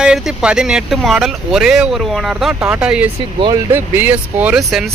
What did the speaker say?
2018 model, ஒரே ஒரு owner தான். Tata ace gold BS4.